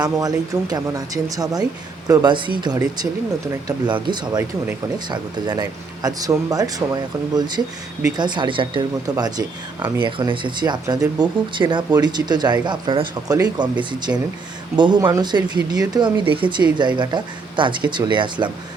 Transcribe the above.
আসসালামু আলাইকুম, কেমন আছেন সবাই? প্রবাসী ঘরের ছেলে নতুন একটা ব্লগে সবাইকে অনেক অনেক স্বাগত জানাই। আজ সোমবার, সময় এখন বলছে বিকাল 4:30-এর মতো বাজে। আমি এখন এসেছি আপনাদের বহু চেনা পরিচিত জায়গা, আপনারা সকলেই কম বেশি চেনেন, বহু মানুষের ভিডিওতেও আমি দেখেছি এই জায়গাটা, তো আজকে চলে আসলাম।